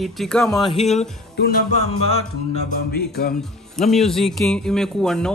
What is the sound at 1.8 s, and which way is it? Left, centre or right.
Music, left.